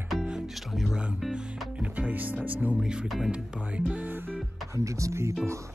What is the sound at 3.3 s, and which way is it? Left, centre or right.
Music, right.